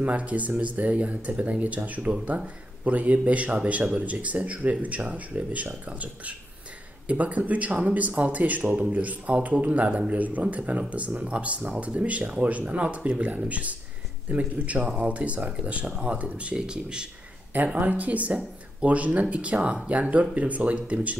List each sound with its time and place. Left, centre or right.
0.0 s speech: right
17.7 s speech: right